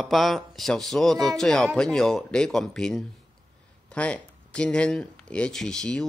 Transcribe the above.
爸爸小时候的最好朋友雷广平，他今天也娶媳妇。